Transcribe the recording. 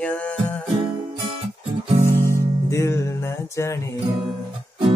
दिल न जाने।